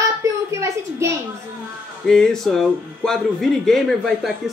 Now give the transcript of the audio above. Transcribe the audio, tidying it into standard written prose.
Que vai ser de games. Isso, o quadro Vini Gamer vai estar aqui.